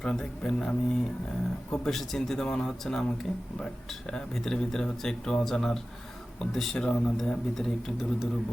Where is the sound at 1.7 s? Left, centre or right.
Centre.